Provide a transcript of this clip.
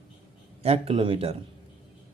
1 kilometre.